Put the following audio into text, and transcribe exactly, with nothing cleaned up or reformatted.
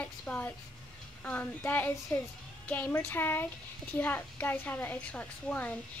Xbox. Um, that is his gamer tag. If you have, guys have an Xbox One,